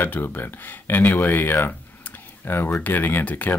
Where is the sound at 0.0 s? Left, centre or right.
Left.